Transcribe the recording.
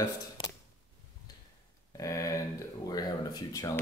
Left, and we're having a few challenges.